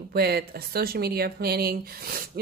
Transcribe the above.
with social media planning.